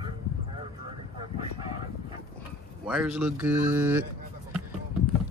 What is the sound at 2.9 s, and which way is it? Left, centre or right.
Speech, centre.